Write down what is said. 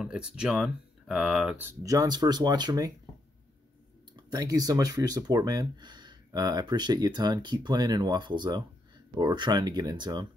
It's John. It's John's first watch for me. Thank you so much for your support, man. I appreciate you a ton. Keep playing in Waffles, though, or trying to get into them.